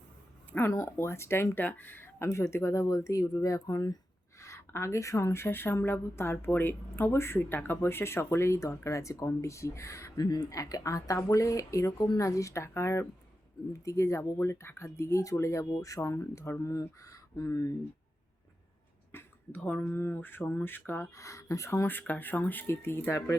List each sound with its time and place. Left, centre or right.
0.5 s speech: left
0.9 s a woman's voice: left
1.5 s a woman's voice: left
10.2 s speech: left
10.5 s speech: left
11.9 s speech: left
14.2 s speech: left
19.1 s speech: left
21.2 s a woman's voice: left
23.1 s a woman's voice: left